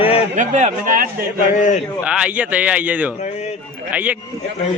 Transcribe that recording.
હા, આઈ ગયા, તઈ આઈ ગયા, જો આઈ ગયા.